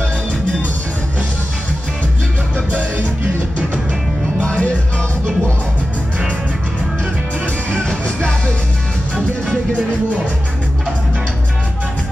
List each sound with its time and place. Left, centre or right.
4.4 s music: left
7.7 s music: left